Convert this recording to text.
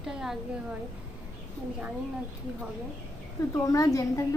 আগে হয়, জানি না কি হবে। তো তোমরা জেনে থাকলে।